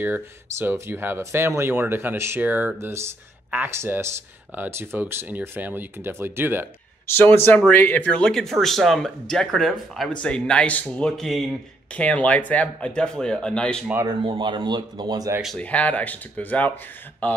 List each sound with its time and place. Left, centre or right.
0.0 s speech: right
7.2 s speech: left
8.3 s speech: centre
11.2 s speech: centre
11.9 s speech: centre
14.0 s speech: right
15.6 s speech: centre